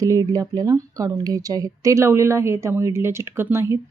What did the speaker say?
इडल्या आपल्याला काढून घ्यायच्या आहेत. तेल लावलेलं आहे त्यामुळे इडल्या चिटकत नाहीत.